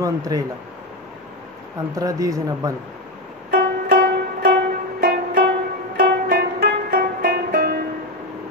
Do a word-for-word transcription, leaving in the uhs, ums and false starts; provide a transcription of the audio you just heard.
انترې له انتره دې ځای نه بند.